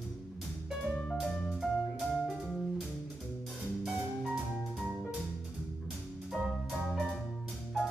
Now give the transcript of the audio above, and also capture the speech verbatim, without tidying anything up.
(no speech)